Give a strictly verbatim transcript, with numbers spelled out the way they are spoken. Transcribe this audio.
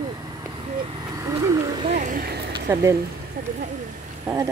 Sabel. Sabel ha. Ah,